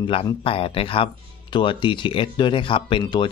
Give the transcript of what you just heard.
1.8 ล้านนะครับ ตัว DTS ด้วยนะครับ เป็นตัว